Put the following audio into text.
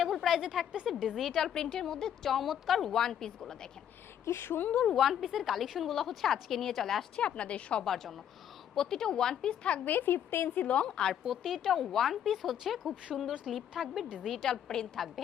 প্রাইসে থাকতেছে ডিজিটাল প্রিন্টের মধ্যে চমৎকার ওয়ান পিসগুলো। দেখেন কি সুন্দর ওয়ান পিসের কালেকশনগুলো হচ্ছে আজকে নিয়ে চলে আসছি আপনাদের সবার জন্য। প্রতিটা ওয়ান পিস থাকবে 50 ইঞ্চি লং, আর প্রতিটা ওয়ান পিস হচ্ছে খুব সুন্দর স্লিভ থাকবে, ডিজিটাল প্রিন্ট থাকবে।